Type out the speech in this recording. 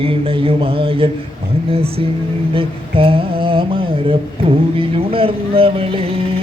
വീണയുമായൻ മനസ്സിന്റെ താമരപ്പൂവിലുണർന്നവളെ.